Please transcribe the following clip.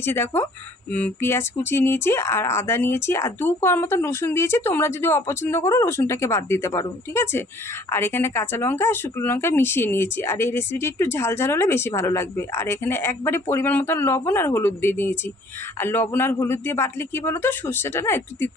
দেখো পেঁয়াজ কুচিয়ে নিয়েছি আর আদা নিয়েছি আর 2 কোয়ার মতন রসুন দিয়েছি। তোমরা যদি অপছন্দ করো রসুনটাকে বাদ দিতে পারো, ঠিক আছে। আর এখানে কাঁচা লঙ্কা আর শুকনো লঙ্কা মিশিয়ে নিয়েছি। আর এই রেসিপিটি একটু ঝাল ঝাল হলে বেশি ভালো লাগবে। আর এখানে একবারে পরিমাণ মতন লবণ আর হলুদ দিয়ে নিয়েছি। আর লবণ আর হলুদ দিয়ে বাটলে কী বলো তো, সর্ষেটা না একটু।